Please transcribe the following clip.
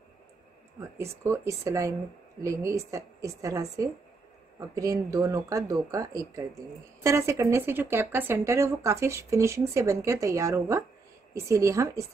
और इसको इस सिलाई में लेंगे इस तरह से, और फिर इन दोनों का दो का एक कर देंगे। इस तरह से करने से जो कैप का सेंटर है वो काफ़ी फिनिशिंग से बनकर तैयार होगा, इसीलिए हम इस